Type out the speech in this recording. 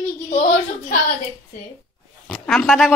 ওষুধ খাওয়া দেখছে। আম পাতা।